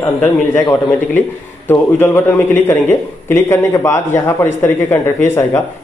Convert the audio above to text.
अंदर मिल जाएगा ऑटोमेटिकली। तो विड्रॉल बटन में क्लिक करेंगे। क्लिक करने के बाद यहाँ पर इस तरीके का इंटरफेस आएगा।